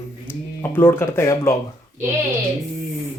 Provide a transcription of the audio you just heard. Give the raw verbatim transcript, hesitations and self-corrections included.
Upload करताय का blog? Yes.